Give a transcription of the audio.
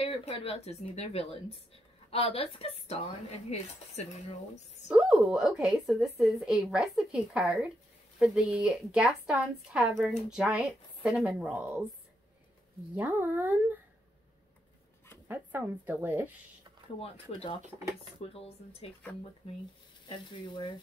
Favorite part about Disney, their villains. That's Gaston and his cinnamon rolls. Ooh, okay. So this is a recipe card for the Gaston's Tavern Giant Cinnamon Rolls. Yum. That sounds delish. I want to adopt these squiggles and take them with me everywhere.